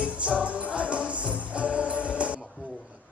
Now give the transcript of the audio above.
ชมอารมณ์สุขเอ่ย ภูมิ